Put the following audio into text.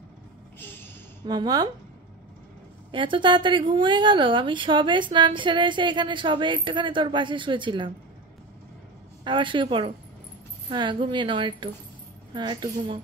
মামাম এত তাড়াতাড়ি ঘুম হয়ে গেল? আমি সবে স্নান সেরে এসে এখানে সবে একটুখানি তোর পাশে শুয়েছিলাম, আবার শুয়ে পড়ো। হ্যাঁ ঘুমিয়ে নাও একটু, হ্যাঁ একটু ঘুমাও।